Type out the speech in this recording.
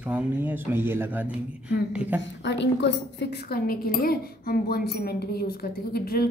Strong नहीं है, उसमें ये लगा देंगे, ठीक है। और इनको फिक्स करने के लिए हम बोन सीमेंट भी यूज़ करते हैं, क्योंकि ड्रिल।